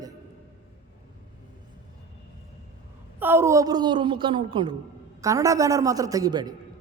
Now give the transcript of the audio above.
ಅವರು ಒಬ್ರಿಗೊಬ್ರು ಮುಖ ನೋಡ್ಕೊಂಡ್ರು, ಕನ್ನಡ ಬ್ಯಾನರ್ ಮಾತ್ರ ತೆಗಿಬೇಡಿ.